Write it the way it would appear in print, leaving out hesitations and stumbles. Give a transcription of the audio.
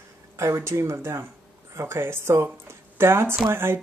I would dream of them. Okay, so that's why I